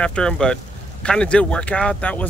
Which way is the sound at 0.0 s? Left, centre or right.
Centre.